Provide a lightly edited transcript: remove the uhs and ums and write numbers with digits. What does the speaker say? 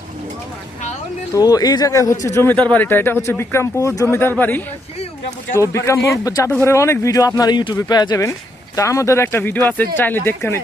তো এই জায়গায় হচ্ছে জমিদার বাড়িটা, এটা হচ্ছে বিক্রমপুর জমিদার বাড়ি। তো বিক্রমপুর জাদুঘরের অনেক ভিডিও আপনারা ইউটিউবে পেয়ে যাবেন। তা আমাদের একটা ভিডিও আছে, চাইলে দেখতে নিতে।